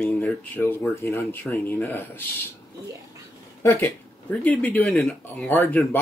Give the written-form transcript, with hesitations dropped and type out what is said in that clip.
They're still working on training us. Yeah. Okay, we're going to be doing a large unboxing.